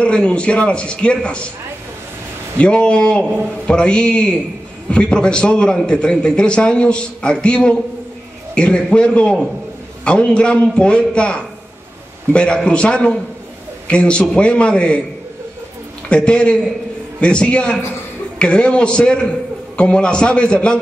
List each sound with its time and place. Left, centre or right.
0.0 s a man's voice: centre
2.6 s a man's voice: centre
16.1 s a man's voice: centre